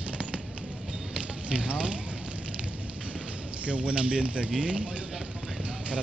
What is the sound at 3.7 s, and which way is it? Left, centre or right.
Speech, right.